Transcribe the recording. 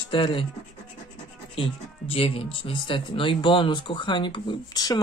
4 i 9, niestety. No i bonus, kochani, 3.